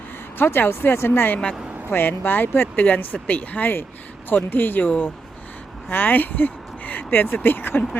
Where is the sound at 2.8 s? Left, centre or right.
Left.